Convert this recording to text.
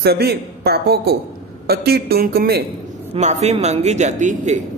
सभी पापों को अति टूंक में माफी मांगी जाती है।